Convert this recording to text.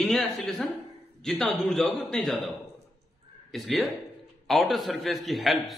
Linear acceleration जितना दूर जाओगे उतना ही ज्यादा होगा, इसलिए आउटर सरफेस की हेल्प।